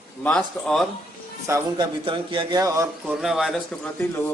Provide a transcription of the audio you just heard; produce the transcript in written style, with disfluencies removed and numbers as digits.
Mask और साबुन का वितरण किया गया और कोरोना वायरस के प्रति लोगों।